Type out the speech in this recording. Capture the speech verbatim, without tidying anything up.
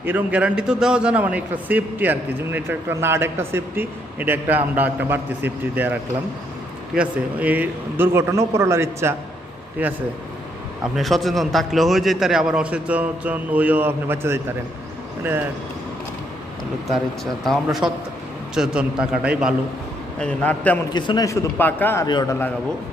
এরকম গ্যারান্টি তো দেওয়া যায় না, মানে একটা সেফটি আর কি। যেমন এটা একটা নাট একটা সেফটি, এটা একটা আমরা একটা বাড়তি সেফটি দেওয়া রাখলাম, ঠিক আছে। এই দুর্ঘটনাও পড়ার ইচ্ছা, ঠিক আছে। আপনি সচেতন থাকলেও হয়ে যেতে পারে, আবার অসচেতন হয়েও আপনি বাচ্চা যেতে পারেন, মানে তার ইচ্ছা। তাও আমরা সচেতন থাকাটাই ভালো। এই জন্য আর তেমন কিছু নেই, শুধু পাকা আর ওটা লাগাবো।